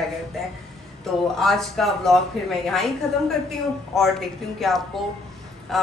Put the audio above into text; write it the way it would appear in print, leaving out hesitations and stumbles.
करते हैं। तो आज का व्लॉग फिर मैं यहाँ ही ख़त्म करती हूँ और देखती हूँ कि आपको।